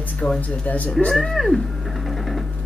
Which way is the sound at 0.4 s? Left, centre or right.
Left.